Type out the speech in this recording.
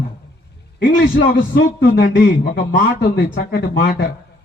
ఇంగ్లీష్లో ఒక సూక్తి ఉందండి, ఒక మాట ఉంది, చక్కటి మాట.